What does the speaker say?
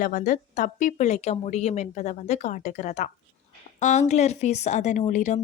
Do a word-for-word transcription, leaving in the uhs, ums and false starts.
வந்து தப்பி பிழைக்க முடியும் என்பதை வந்து காட்டுகிறதா. ஆங்லர் ஃபிஷ் அதன் ஒளிரும்.